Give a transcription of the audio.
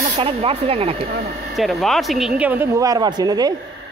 கணக்கு வாட்ஸ் தான் கணக்கு. சரி, வாட்ஸ் இங்கே வந்து 3000 வாட்ஸ். என்னது?